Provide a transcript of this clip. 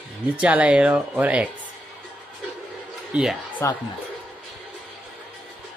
नीचे वाला एरो और एक्स ये साथ में।